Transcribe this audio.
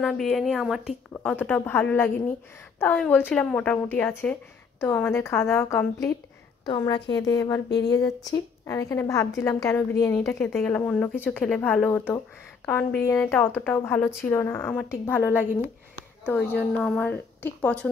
না বিরিয়ানি আমার ঠিক অতটা ভালো লাগেনি, তাও আমি বলছিলাম মোটামুটি আছে। তো আমাদের খাওয়া দাওয়া কমপ্লিট, তো আমরা খেয়ে দিয়ে এবার বেরিয়ে যাচ্ছি। আর এখানে ভাবছিলাম কেন বিরিয়ানিটা খেতে গেলাম, অন্য কিছু খেলে ভালো হতো, কারণ বিরিয়ানিটা অতটাও ভালো ছিল না, আমার ঠিক ভালো লাগেনি। তো ওই জন্য আমার ঠিক পছন্দ।